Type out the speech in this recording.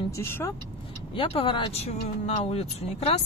Еще я поворачиваю на улицу Некрасова.